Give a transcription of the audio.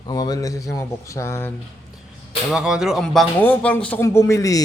Oh, mabilis siya mabuksan. Ay, mga kamadro, ang bango. Parang gusto kong bumili.